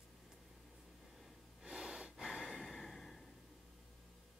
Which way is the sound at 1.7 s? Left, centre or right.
Centre.